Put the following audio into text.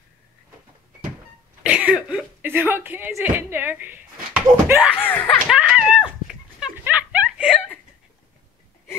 Is it okay? Is it in there?